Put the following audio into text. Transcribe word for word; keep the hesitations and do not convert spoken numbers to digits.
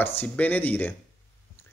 Farsi benedire.